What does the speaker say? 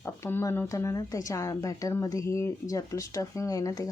अप्पम बनवताना ना त्याच्या बॅटरमध्ये हे जे आपलं स्टफिंग आहे ना ते.